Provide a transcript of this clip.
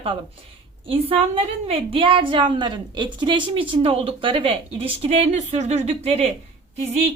Yapalım. İnsanların ve diğer canlıların etkileşim içinde oldukları ve ilişkilerini sürdürdükleri fizik.